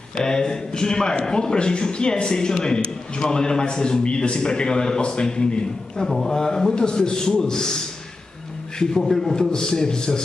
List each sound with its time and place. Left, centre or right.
0.1 s a man's voice: centre
6.0 s a man's voice: centre
8.7 s a man's voice: centre